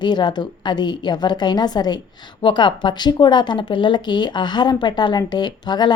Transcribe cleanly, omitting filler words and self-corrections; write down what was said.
రాదు. అది ఎవరికైనా సరే. ఒక పక్షి కూడా తన పిల్లలకి ఆహారం పెట్టాలంటే పగల.